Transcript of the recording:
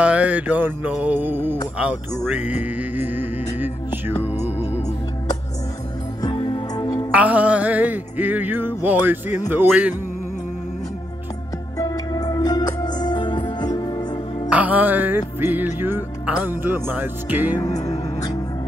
I don't know how to reach you. I hear your voice in the wind. I feel you under my skin.